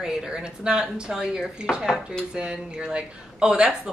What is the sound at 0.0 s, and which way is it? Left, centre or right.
Speech, centre.